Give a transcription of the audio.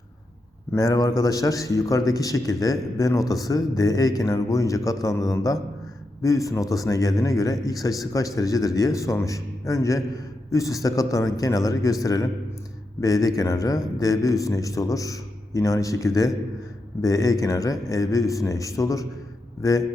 Merhaba arkadaşlar. Yukarıdaki şekilde B noktası DE kenarı boyunca katlandığında B üssü noktasına geldiğine göre x açısı kaç derecedir diye sormuş. Önce üst üste katlanan kenarları gösterelim. BD kenarı DB üssüne eşit olur. Yine aynı şekilde BE kenarı EB üssüne eşit olur. Ve